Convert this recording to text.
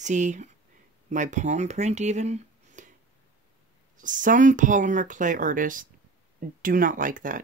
See my palm print even? Some polymer clay artists do not like that.